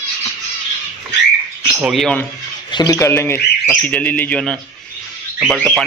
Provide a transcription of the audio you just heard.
हो गई ऑन, उसको भी कर लेंगे। बाकी जल्दी जो है ना बर्ड का पानी।